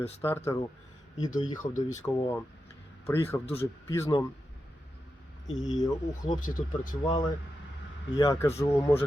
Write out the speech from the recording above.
Стартеру і доїхав до військового. Приїхав дуже пізно, і у хлопці тут працювали. Я кажу, може,